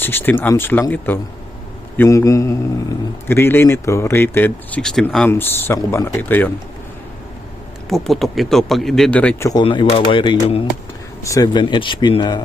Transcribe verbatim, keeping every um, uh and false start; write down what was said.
sixteen amps lang ito. Yung relay nito rated sixteen amps. Saan ko ba nakita yon? Puputok ito pag idediretso ko na iwawiring yung seven H P na.